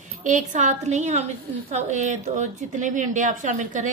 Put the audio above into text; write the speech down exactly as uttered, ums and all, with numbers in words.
एक साथ नहीं, हम तो जितने भी अंडे आप शामिल करें।